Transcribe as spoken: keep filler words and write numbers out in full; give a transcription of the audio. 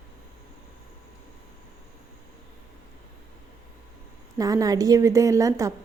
நான் நடிய விதம் எல்லாம் தப்பு.